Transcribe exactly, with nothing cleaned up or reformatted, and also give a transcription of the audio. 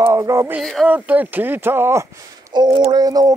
が見えてきた。俺の。